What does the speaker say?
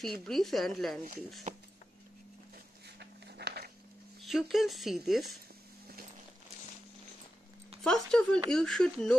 Sea breeze and land breeze. You can see this. First of all, you should know